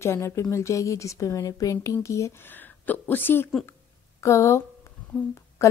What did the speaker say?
Channel पे मिल जाएगी जिस पे मैंने पेंटिंग की है। तो उसी का।